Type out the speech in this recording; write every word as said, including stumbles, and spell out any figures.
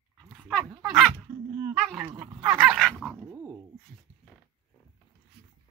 Let me see what. Ooh.